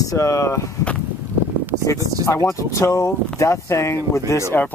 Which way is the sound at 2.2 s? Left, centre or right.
Left.